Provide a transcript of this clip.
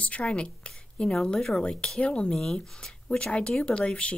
Trying to, you know, literally kill me, which I do believe she